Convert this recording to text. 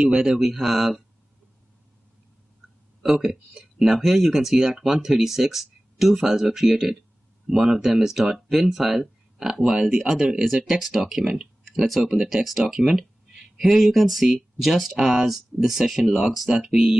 Whether we have, okay, now here you can see that 136, two files were created. One of them is .bin file, while the other is a text document. Let's open the text document. Here you can see, just as the session logs that we